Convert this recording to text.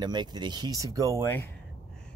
To make the adhesive go away.